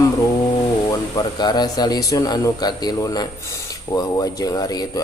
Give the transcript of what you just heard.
Amrun perkara salisun anu katiluna wa huwa jeung ari itu.